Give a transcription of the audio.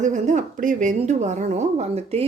அது வந்து அப்படியே வெந்து வரணும். அந்த